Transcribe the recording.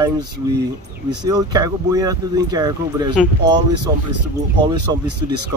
Times we say, oh, Carriacou, boy, nothing to do in Carriacou, but there's always some place to go, always some place to discover.